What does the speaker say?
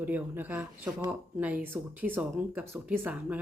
ตัวเดียวนะคะ เฉพาะในสูตรที่ 2 กับสูตรที่ 3 นะคะ